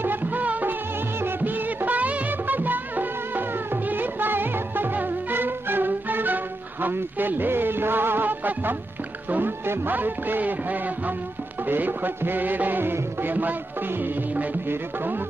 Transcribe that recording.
रखो मेरे दिल पर कदम, दिल पर कदम। हमसे ले लो कसम, तुमसे मरते हैं हम, देखो छेड़ेंगे मस्ती में फिर तुम।